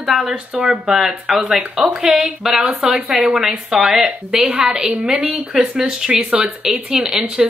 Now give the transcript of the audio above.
Dollar store, but I was like, okay. But I was so excited when I saw it. They had a mini Christmas tree, so it's 18 inches.